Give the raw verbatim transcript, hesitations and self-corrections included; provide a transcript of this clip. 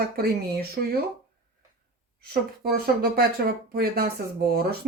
Так примішую, щоб порошок до печива поєднався з борошном.